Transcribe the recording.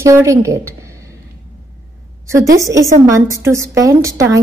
Hearing it. So this is a month to spend time.